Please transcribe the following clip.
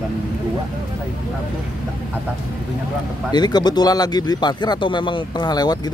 Dua, saya satu atas itunya doang depan. Ini kebetulan lagi beli parkir atau memang tengah lewat gitu?